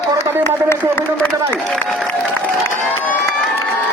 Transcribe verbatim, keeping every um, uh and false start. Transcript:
করতালির মাধ্যমে একটু অভিনন্দন জানাই।